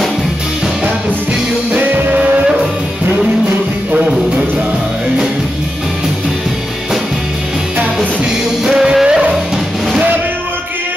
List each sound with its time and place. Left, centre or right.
1.7 s music: right
2.1 s music: right
8.6 s music: centre